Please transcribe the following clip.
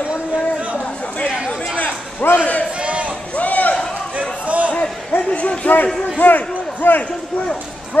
Run it. Great, great, great.